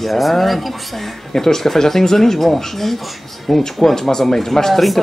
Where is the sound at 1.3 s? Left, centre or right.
Centre.